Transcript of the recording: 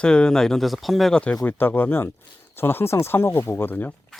이런 데서 판매가 되고 있다고 하면 저는 항상 사 먹어 보거든요.